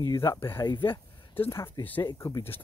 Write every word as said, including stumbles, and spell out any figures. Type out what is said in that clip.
You that behaviour. It doesn't have to be a sit, it could be just